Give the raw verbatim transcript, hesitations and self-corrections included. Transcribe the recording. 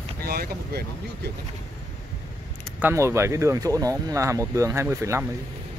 Anh nói căn một bảy nó như kiểu căn Căn một bảy cái đường chỗ nó cũng là một đường hai mươi phẩy năm ấy.